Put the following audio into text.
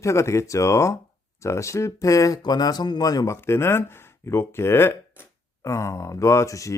실패가 되겠죠. 자, 실패했거나 성공한 이 막대는 이렇게 놔주시.